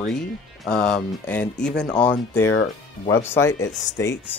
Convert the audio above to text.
And even on their website, it states